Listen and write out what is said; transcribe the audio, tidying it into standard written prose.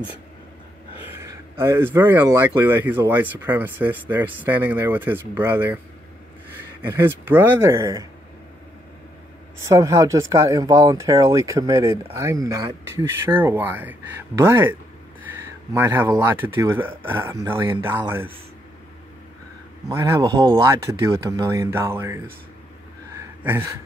It's very unlikely that he's a white supremacist. They're standing there with his brother. And his brother somehow just got involuntarily committed. I'm not too sure why. But might have a lot to do with $1 million. Might have a whole lot to do with $1 million. And